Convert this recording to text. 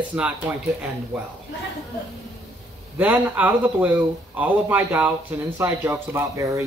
It's not going to end well. Then, out of the blue, all of my doubts and inside jokes about Barry.